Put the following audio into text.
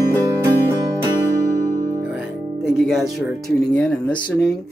All right. Thank you guys for tuning in and listening.